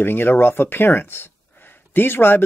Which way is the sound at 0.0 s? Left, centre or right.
Left.